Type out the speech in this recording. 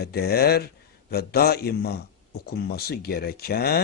Değer ve daima okunması gereken.